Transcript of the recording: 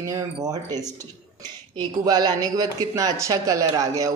पीने में बहुत टेस्टी। एक उबाल आने के बाद कितना अच्छा कलर आ गया।